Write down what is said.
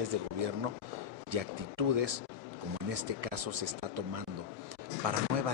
De gobierno y actitudes, como en este caso se está tomando, para no evadir.